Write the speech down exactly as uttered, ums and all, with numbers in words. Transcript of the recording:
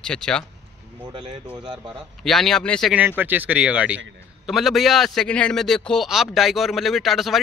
अच्छा अच्छा, मॉडल है दो हज़ार बारह, यानी आपने second hand purchase करी है गाड़ी। तो मतलब भैया सेकंड हैंड में देखो आप डाइकॉर मतलब ये टाटा सफारी।